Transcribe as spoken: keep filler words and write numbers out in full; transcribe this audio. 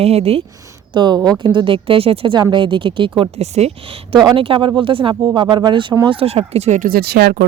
মেহেদি। তো ও কিন্তু দেখতে এসেছে যে আমরা এদিকে কি করতেছি। তো অনেকে আবার বলতেছেন, আপু বাবার বাড়ির সমস্ত সব কিছু এ to Z share.